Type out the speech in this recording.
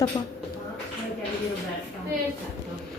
Dopo. Sono le chiavi di Roberta. Perfetto.